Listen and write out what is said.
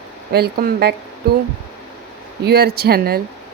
Welcome back to your channel.